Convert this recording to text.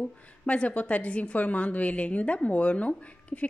Mas eu vou estar desenformando ele ainda morno, que fica.